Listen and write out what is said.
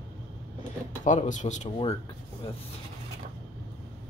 I thought it was supposed to work with.